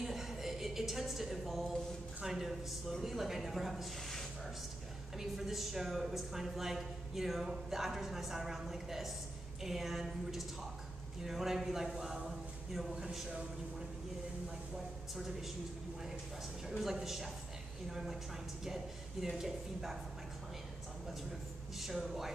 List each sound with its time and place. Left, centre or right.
0.0 s a sound: centre
3.0 s a woman's voice: centre
5.2 s a woman's voice: centre
15.1 s a woman's voice: centre
16.6 s a woman's voice: centre
19.2 s speech: centre
21.7 s a woman's voice: centre